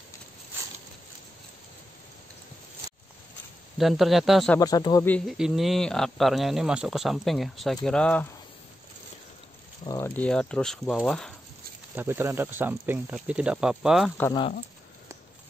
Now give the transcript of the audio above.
Dan ternyata sahabat satu hobi, ini akarnya ini masuk ke samping ya. Saya kira dia terus ke bawah, tapi ternyata ke samping. Tapi tidak apa-apa karena